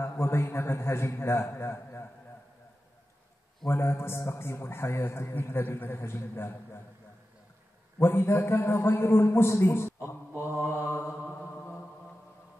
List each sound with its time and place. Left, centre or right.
0.0 s a man's voice: left
3.6 s a man's voice: left
8.0 s a man's voice: left